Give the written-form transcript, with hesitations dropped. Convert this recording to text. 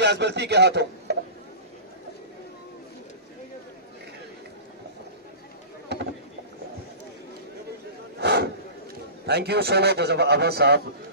Balti के हाथों। Thank you so much Abbas साहब।